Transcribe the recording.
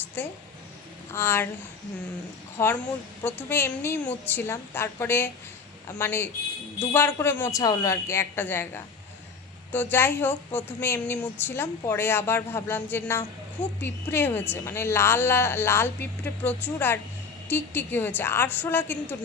আর ঘর প্রথমে এমনিই মুছছিলাম, তারপরে মানে দুবার করে মোছা হলো আর কি একটা জায়গা। তো যাই হোক, প্রথমে এমনি মুছছিলাম, পরে আবার ভাবলাম যে না, খুব পিঁপড়ে হয়েছে, মানে লাল লাল পিঁপড়ে প্রচুর আর টিকটিকি হয়েছে, আরশোলা কিন্তু।